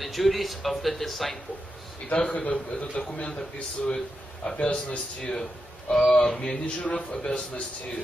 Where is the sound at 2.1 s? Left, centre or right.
Left.